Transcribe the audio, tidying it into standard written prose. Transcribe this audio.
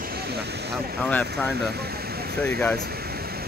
You know, I don't have time to show you guys.